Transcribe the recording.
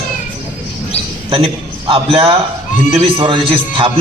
त्यांनी आपल्या हिंदवी स्वराज्याची स्थापना.